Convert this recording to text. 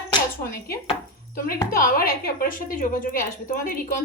আছো অনেকে, তোমরা কিন্তু আবার একে অপরের সাথে যোগাযোগে আসবে। তোমাদের।